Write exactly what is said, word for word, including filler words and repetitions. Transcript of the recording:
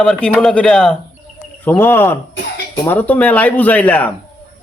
আবার কি মনে করিয়া? সুমন, তোমারও তো মেলাই বুঝাইলাম।